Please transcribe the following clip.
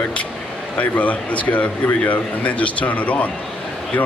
Hey, brother, let's go. Here we go. And then just turn it on. You know